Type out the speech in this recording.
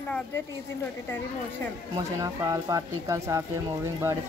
An object is in rotatory motion. Motion of all particles of a moving body.